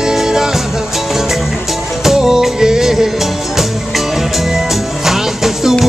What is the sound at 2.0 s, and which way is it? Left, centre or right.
Music, centre.